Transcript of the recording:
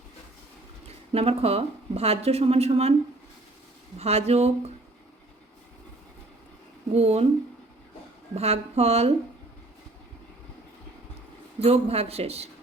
Number খ, ভাজ্য সমান সমান ভাজক গুণ ভাগফল যোগ ভাগশেষ।